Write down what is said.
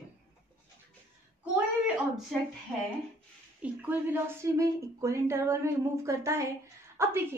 कोई भी ऑब्जेक्ट है इक्वल वेलोसिटी में इक्वल इंटरवल में मूव करता है। अब देखिए।